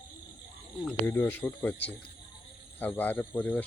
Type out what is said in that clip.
Video shoot করছি। আর বাইরের পরিবেশ।